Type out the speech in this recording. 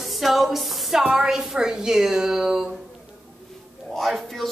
So sorry for you. Oh, I feel